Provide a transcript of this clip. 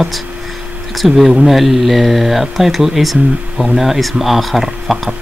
تكتب هنا ال title اسم وهنا اسم آخر فقط.